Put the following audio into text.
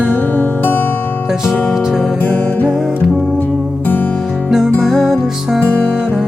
다시 태어나도 너만을 사랑.